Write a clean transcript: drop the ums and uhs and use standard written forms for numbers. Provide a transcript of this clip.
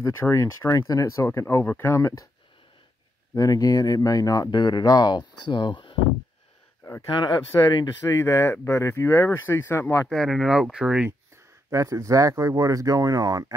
The tree and strengthen it so it can overcome it. Then again, it may not do it at all. So kind of upsetting to see that, but if you ever see something like that in an oak tree, that's exactly what is going on.